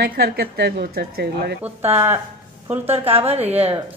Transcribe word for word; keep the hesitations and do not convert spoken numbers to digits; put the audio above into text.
खर कतेक गो चढ़। कुत्ता फूल तोड़िके आबै रहियै।